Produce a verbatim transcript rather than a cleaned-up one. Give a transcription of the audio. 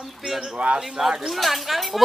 Hampir lima bulan kali.